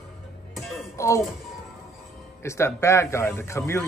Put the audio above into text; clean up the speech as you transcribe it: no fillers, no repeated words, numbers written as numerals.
Oh, it's that bad guy, the chameleon.